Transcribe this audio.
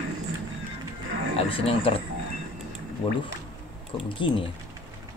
Habis ini yang waduh, kok begini ya?